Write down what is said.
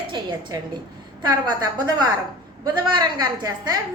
చేయొచ్చండి. తర్వాత బుధవారం కానీ చేస్తే.